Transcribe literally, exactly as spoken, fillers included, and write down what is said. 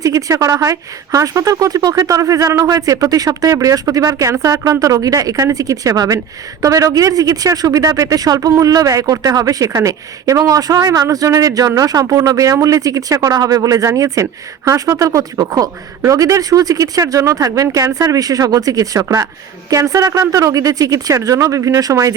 চিকিৎসা করা হয়। হাসপাতাল কর্তৃপক্ষের তরফে জানানো হয়েছে, প্রতি সপ্তাহে বৃহস্পতিবার ক্যান্সার আক্রান্ত রোগীরা এখানে চিকিৎসা পাবেন। তবে রোগীদের চিকিৎসার সুবিধা পেতে স্বল্প মূল্য ব্যয় করতে হবে সেখানে এবং অসহায় মানুষজনেদের জন্য সম্পূর্ণ বিনামূল্যে চিকিৎসা করা হবে বলে জানিয়েছেন হাসপাতাল কর্তৃপক্ষ। রোগীদের সুচিকিৎসার জন্য থাকবেন ক্যান্সার বিশেষজ্ঞ চিকিৎসকরা। ক্যান্সার আক্রান্ত রোগীদের চিকিৎসার জন্য বিভিন্ন সময়।